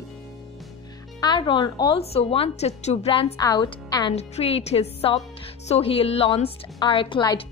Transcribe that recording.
Aaron also wanted to branch out and create his shop, so he launched Arclight.